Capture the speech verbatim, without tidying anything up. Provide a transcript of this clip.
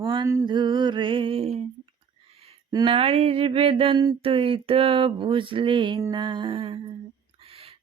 বন্ধু রে, নারীর বেদন তুই তো বুঝলি না।